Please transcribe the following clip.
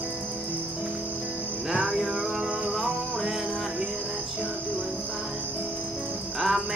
Now you're all alone and I hear that you're doing fine. I